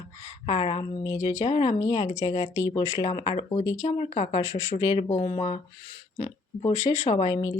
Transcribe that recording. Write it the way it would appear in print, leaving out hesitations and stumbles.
আর মেজো যা আর আমি এক জায়গাতেই বসলাম। আর ওদিকে আমার কাকা শ্বশুরের বৌমা বসে সবাই মিলে।